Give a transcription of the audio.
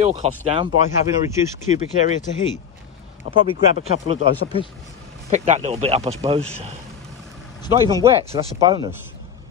Fuel costs down by having a reduced cubic area to heat. I'll probably grab a couple of those. I'll pick that little bit up, I suppose. It's not even wet, so that's a bonus.